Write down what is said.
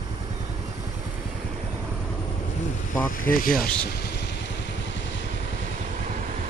পাক খেয়ে খেয়ে আসছে।